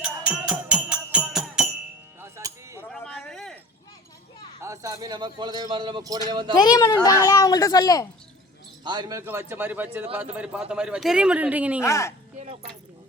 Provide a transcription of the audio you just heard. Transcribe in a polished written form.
ராசாத்தி. ராசாமி நம்ம குலதெய்வம் நம்ம கூடவே வந்தா தெரிய மாட்டேன்றாங்களே, அவங்கள்ட்ட சொல்லு. ஆறு மேலுக்கு வச்ச மாதிரி வச்சது, பார்த்த மாதிரி பார்த்த மாதிரி வச்சது. தெரிய மாட்டேன்றீங்க நீங்க.